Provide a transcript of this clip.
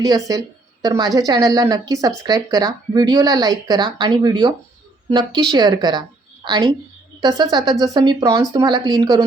असेल तर माझ्या चॅनलला नक्की सबस्क्राईब करा, व्हिडिओला लाईक करा आणि व्हिडिओ नक्की शेअर करा. आणि तसंच आता जसं मी प्रॉन्स तुम्हाला क्लीन करून.